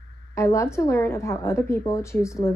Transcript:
I love to learn of how other people choose to live.